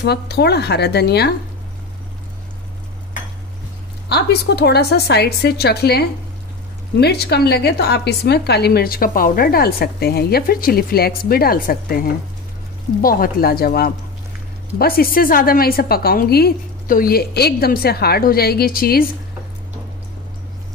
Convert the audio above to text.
वक्त थोड़ा हरा धनिया, आप इसको थोड़ा सा साइड से चख लें। मिर्च कम लगे तो आप इसमें काली मिर्च का पाउडर डाल सकते हैं या फिर चिली फ्लेक्स भी डाल सकते हैं। बहुत लाजवाब। बस इससे ज़्यादा मैं इसे पकाऊंगी तो ये एकदम से हार्ड हो जाएगी चीज़।